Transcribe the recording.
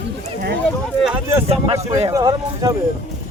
হ্যাঁ।